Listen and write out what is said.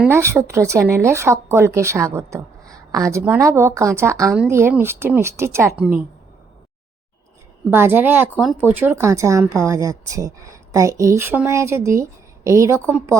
রান্নার সূত্র চ্যানেলে সকলকে স্বাগত। আজ বানাবো কাঁচা আম দিয়ে মিষ্টি মিষ্টি চাটনি। বাজারে এখন প্রচুর কাঁচা আম পাওয়া যাচ্ছে, তাই এই সময়ে যদি এই রকম।